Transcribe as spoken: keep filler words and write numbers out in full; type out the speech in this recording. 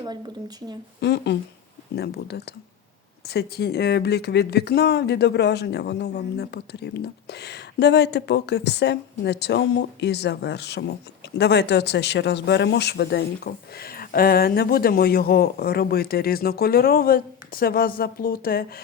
Будемо чи ні? М-м, не будете. Це ті, е, блік від вікна, відображення, воно вам не потрібно. Давайте поки все на цьому і завершимо. Давайте оце ще розберемо швиденько. Е, Не будемо його робити різнокольорове, це вас заплутає.